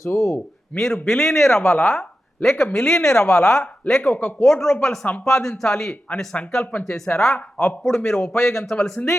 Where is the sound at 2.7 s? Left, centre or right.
Centre.